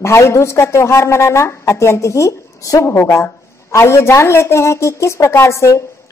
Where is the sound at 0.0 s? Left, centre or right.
Left.